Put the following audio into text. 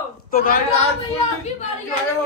तो गाइस आज full enjoy.